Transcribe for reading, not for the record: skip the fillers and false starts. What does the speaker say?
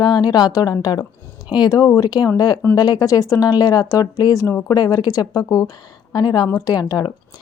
అని రాథోడ్ అంటాడు. ఏదో ఊరికే ఉండలేక చేస్తున్నానులే రాథోడ్, ప్లీజ్ నువ్వు కూడా ఎవరికి చెప్పకు అని రామ్మూర్తి అంటాడు.